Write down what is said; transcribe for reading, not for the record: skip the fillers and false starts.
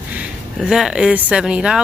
That is $70.